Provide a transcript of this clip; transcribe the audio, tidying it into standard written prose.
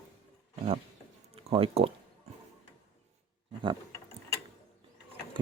นะครับ คอยกด นะครับ